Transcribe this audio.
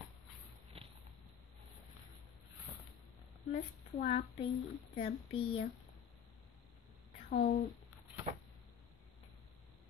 Miss Floppy the Bear told.